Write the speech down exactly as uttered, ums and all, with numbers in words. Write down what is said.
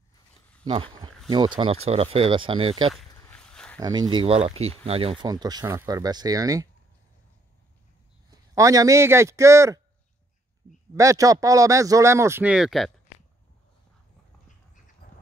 Na, nyolcvanadszorra fölveszem őket, mert mindig valaki nagyon fontosan akar beszélni. Anya, még egy kör! Becsap ala mezzo lemosni őket!